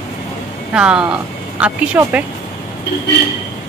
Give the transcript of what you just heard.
हाँ, आपकी शॉप है?